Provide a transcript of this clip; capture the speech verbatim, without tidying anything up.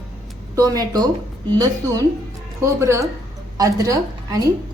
Tomato, लसूण, खोबरं, अद्रक आणि.